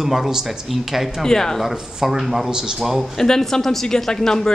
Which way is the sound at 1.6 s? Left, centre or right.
Centre.